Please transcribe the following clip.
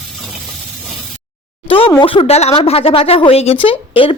তো মসুর ডাল আমার ভাজা ভাজা হয়ে গেছে। এর।